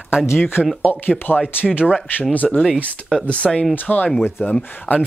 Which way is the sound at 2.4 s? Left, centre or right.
Centre.